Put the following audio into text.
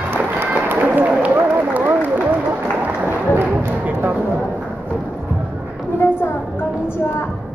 皆さん、こんにちは。